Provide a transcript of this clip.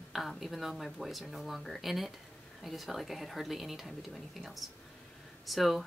Even though my boys are no longer in it, I just felt like I had hardly any time to do anything else. So